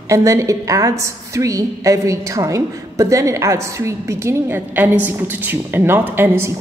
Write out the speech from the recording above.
And then it adds 3 every time, but then it adds 3 beginning at n is equal to 2 and not n is equal